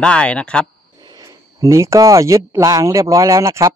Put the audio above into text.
ได้นะครับ นี้ก็ยึดรางเรียบร้อยแล้วนะครับ